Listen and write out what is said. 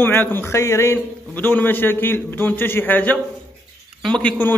معاك مخيرين بدون مشاكل بدون حتى شي حاجة، وما كيكونوا.